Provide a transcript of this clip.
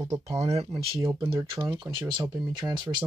Upon it when she opened her trunk when she was helping me transfer something.